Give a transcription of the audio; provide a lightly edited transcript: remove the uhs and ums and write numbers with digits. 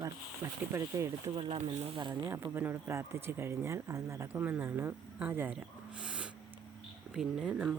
വട്ടിപ്പടുക്ക എടുത്തുകൊള്ളാമെന്നോ പറഞ്ഞ് അപ്പൂപ്പനോട് പ്രാർത്ഥിച്ചു കഴിഞ്ഞാൽ അത് നടക്കുമെന്നാണ് ആചാരം. പിന്നെ.